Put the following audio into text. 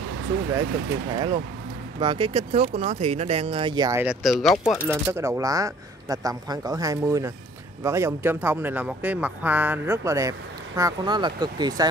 Xuống rễ cực kỳ khỏe luôn. Và cái kích thước của nó thì nó đang dài là từ gốc á, lên tới cái đầu lá là tầm khoảng cỡ 20 nè. Và cái dòng chôm thông này là một cái mặt hoa rất là đẹp, hoa của nó là cực kỳ sai.